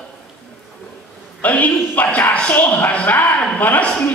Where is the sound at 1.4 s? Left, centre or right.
Left.